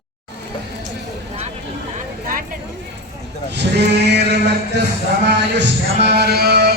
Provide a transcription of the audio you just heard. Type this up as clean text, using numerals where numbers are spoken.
శ్రీర్వర్చస్వమాయుష్యమారో.